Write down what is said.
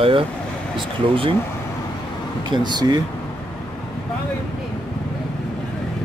Is closing. You can see.